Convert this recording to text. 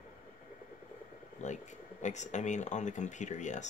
Like, I mean, on the computer, yes.